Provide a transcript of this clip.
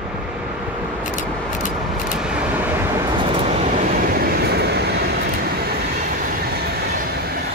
(no speech)